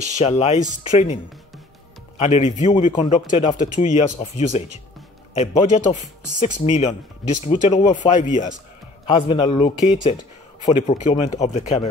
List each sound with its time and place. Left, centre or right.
0.2 s a man's voice: left